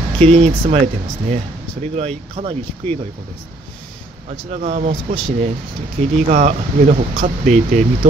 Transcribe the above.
霧に包まれてますね。それぐらいかなり低いということです。あちら側も少しね、霧が上の方かかっていて見通